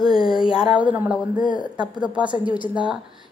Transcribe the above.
யாராவது நம்மளை வந்து தப்பு தப்பாக செஞ்சு வச்சுருந்தா.